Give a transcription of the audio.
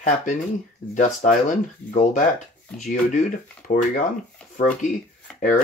Happiny, Dust Island, Golbat, Geodude, Porygon, Froakie,